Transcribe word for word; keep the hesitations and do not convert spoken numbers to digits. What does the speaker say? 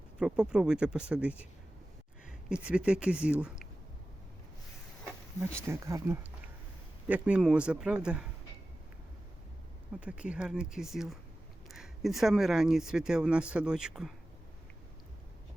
Попробуйте посадити. І цвіте кизил. Бачите, як гарно. Як мімоза, правда? Отакий гарний кизил. Він самий ранній цвіте у нас в садочку.